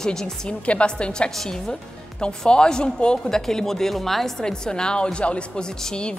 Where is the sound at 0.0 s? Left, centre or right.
Centre.